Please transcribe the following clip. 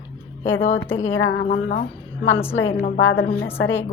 ఏదో తెలియని ఆనందం, మనసులో ఎన్నో బాధలు ఉన్నా సరే.